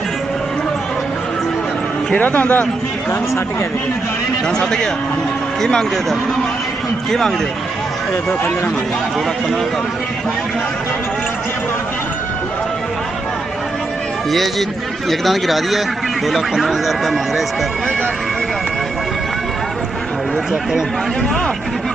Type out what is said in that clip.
खीरा तो आंदा? दंद सट गया। दंद सट गया। की मांगते हो? की मांगते हो? अरे 2.15 मांगते। 2,15,000। ये जी एक दान गिरा दिया है, 2,15,000 रुपया मांग रहा है इसका। और ये चेक करें।